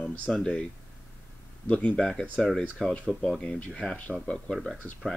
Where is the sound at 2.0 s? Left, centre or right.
Centre.